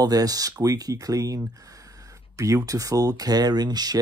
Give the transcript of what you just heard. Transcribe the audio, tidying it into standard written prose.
They're squeaky clean, beautiful, caring,